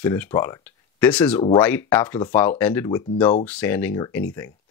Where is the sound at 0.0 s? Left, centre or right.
Centre.